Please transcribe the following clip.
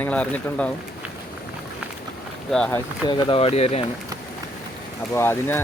നിങ്ങൾ അറിഞ്ഞിട്ടുണ്ടാവും. ഹാഷിഷ് വാടി വരെയാണ്. അപ്പോൾ അതിനെ